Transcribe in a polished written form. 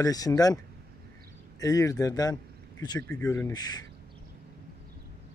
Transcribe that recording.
Kalesi'nden, Eğirdir'den küçük bir görünüş.